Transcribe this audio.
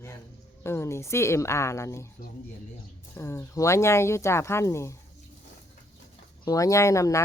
เออนี่ CMR ล่ะนี่ 2 เดือนแล้ว เออหัวใหญ่อยู่จ้าพันธุ์นี่ หัวใหญ่น้ำหนัก